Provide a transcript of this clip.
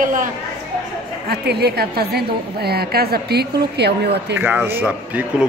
Pela ateliê, fazendo a Casa Piccolo, que é o meu ateliê. Casa Piccolo.